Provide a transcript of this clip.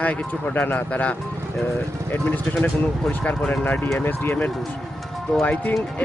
কিছু করে না, তারা অ্যাডমিনিস্ট্রেশনে কোনো পরিষ্কার করেন না, ডিএম এসডিএম এর দোষ। তো I think.